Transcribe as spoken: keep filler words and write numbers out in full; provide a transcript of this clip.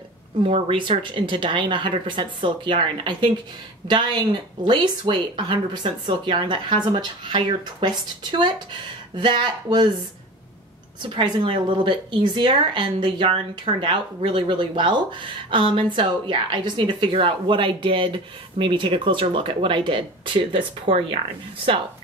More research into dyeing one hundred percent silk yarn. I think dyeing lace weight one hundred percent silk yarn that has a much higher twist to it, that was surprisingly a little bit easier, and the yarn turned out really, really well. Um, and so, yeah, I just need to figure out what I did, maybe take a closer look at what I did to this poor yarn. So.